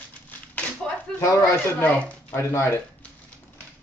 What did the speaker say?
What's Tell her I said no. I denied it.